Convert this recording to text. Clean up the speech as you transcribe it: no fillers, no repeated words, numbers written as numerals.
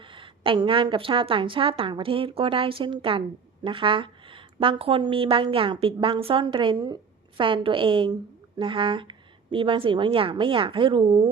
แต่งงานกับชาวต่างชาติต่างประเทศก็ได้เช่นกันนะคะ บางคนมีบางอย่างปิดบังซ่อนเร้นแฟนตัวเองนะคะ มีบางสิ่งบางอย่างไม่อยากให้รู้